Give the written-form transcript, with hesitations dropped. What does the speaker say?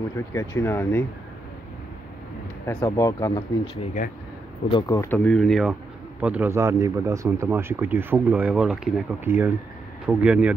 Hogy hogy kell csinálni. Persze a Balkánnak nincs vége. Oda akartam ülni a padra az árnyékba, de azt mondta másik, hogy ő foglalja valakinek, aki jön, fog jönni a.